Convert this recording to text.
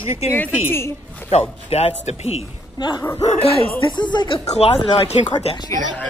Chicken pea. Here's the tea. No, that's the pea. No. Guys, this is like a closet that like Kim Kardashian has.